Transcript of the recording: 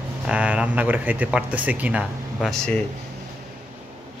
রান্না করে খাইতে পারতেছে কিনা বা সে।